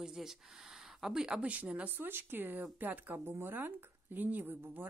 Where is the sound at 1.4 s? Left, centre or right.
Right.